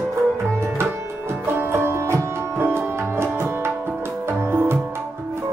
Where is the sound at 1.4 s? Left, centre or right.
Right.